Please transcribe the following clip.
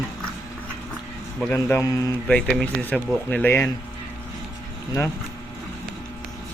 Magandang vitamins din sa buhok nila yan. No?